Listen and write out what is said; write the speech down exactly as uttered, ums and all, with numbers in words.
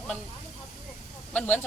มัน มันเหมือน